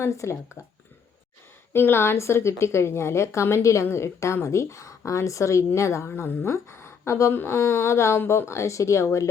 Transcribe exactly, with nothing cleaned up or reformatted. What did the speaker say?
മനസ്സിലാക്കുക. നിങ്ങൾ ആൻസർ കിട്ടിക്കഴിഞ്ഞാൽ കമൻറ്റിലങ്ങ് ഇട്ടാൽ മതി, ആൻസർ ഇന്നതാണെന്ന്. അപ്പം അതാവുമ്പം ശരിയാവുമല്ലോ.